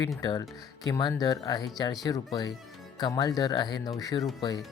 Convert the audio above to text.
Quintal. किमान दर आहे 400 रुपये, कमाल दर आहे 900 रुपये.